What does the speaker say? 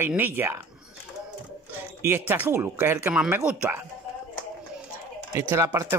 Vainilla. Y este azul, que es el que más me gusta. Esta es la parte